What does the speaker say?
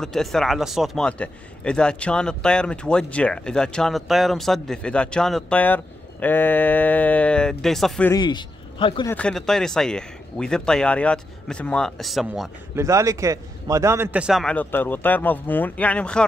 تأثر على الصوت مالته، إذا كان الطير متوجع، إذا كان الطير مصدف، إذا كان الطير دا يصفي ريش، هاي كلها تخلي الطير يصيح ويذب طياريات مثل ما تسموها. لذلك ما دام انت سامع للطير والطير مضمون، يعني.